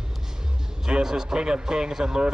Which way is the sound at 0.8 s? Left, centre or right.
Centre.